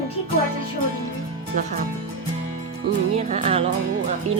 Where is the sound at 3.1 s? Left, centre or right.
Right.